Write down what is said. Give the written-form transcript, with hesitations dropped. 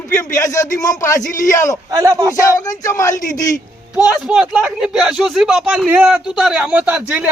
રૂપિયા ભેંસ હતી, મને પાછી લઈ આલો. અલા બાપા. પૂછ્યા વગર ચમ આલી દીધી? 5-5 લાખ ની ભેંસો છે બાપા, લે તું તારે આમાં તાર જે.